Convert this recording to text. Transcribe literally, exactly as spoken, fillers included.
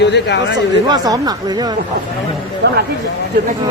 เห็นว่าซ้อมหนักเลยใช่ไหม น้ำหนักที่จุดในชี